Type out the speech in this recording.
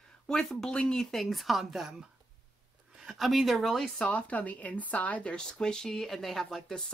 with blingy things on them. I mean, they're really soft on the inside. They're squishy and they have like this